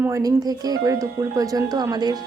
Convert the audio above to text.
Morning থেকে একবারে দুপুর পর্যন্ত আমাদের।